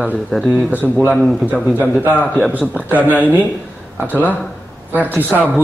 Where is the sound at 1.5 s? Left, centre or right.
Right.